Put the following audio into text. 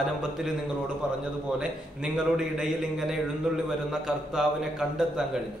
ആരംഭത്തിൽ നിങ്ങളോട് പറഞ്ഞതുപോലെ നിങ്ങളുടെ ഇടയിൽ ഇങ്ങനെ എഴുന്നള്ളി വരുന്ന കർത്താവിനെ കണ്ടെത്താൻ കഴിഞ്ഞു.